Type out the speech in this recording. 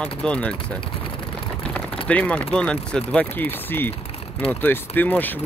Макдональдса. 3 Макдональдса, 2 KFC. Ну, то есть ты можешь.